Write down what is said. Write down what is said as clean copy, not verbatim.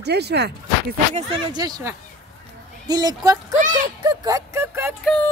Joshua, que salga solo Joshua. Dile cuaco, cuaco, cuaco, cuaco.